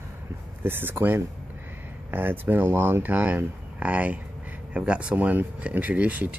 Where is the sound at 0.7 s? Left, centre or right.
Right.